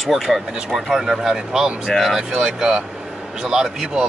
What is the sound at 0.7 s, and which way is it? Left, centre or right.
Speech, centre.